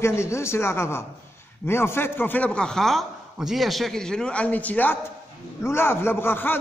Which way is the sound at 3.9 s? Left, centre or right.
Centre.